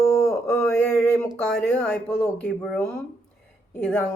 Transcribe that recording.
7:45 ആയപ്പോൾ നോക്കിയപ്പോഴും ഇത്.